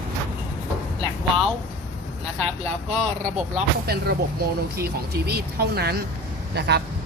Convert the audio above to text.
Rack Vault นะครับ แล้วก็ระบบล็อกต้องเป็นระบบ Monokey ของ Givi เท่านั้นนะครับ